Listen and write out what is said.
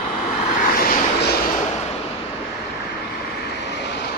(no speech)